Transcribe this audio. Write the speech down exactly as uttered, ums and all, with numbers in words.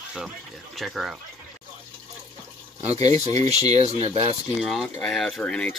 So, yeah, check her out. Okay, so here she is in the Basking Rock. I have her in a